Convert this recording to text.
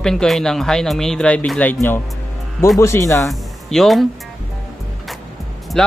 Open kayo ng high ng mini driving light nyo, bubusina yung